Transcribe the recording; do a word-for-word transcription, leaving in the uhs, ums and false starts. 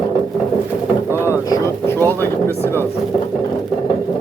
Aa, şu çuval da gitmesi lazım.